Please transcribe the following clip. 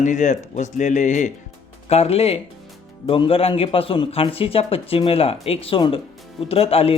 सानिध्यात वसलेले हे कार्ले डोंगररांगेपासून खांडशीच्या पश्चिमेला एक सोंड उतरत आलेली.